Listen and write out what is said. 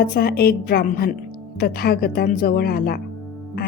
एक ब्राह्मण तथागतांजवळ आला.